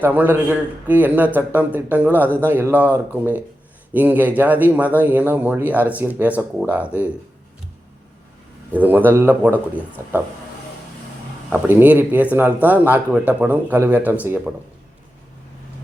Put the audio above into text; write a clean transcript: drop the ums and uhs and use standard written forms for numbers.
தமிழர்களுக்கு என்ன சட்டம் திட்டங்களோ அதுதான் எல்லாருக்குமே. இங்கே ஜாதி, மதம், இனம், மொழி, அரசியல் பேசக்கூடாது. இது முதல்ல போடக்கூடிய சட்டம். அப்படி மீறி பேசினால்தான் நாக்கு வெட்டப்படும், கழுவேற்றம் செய்யப்படும்.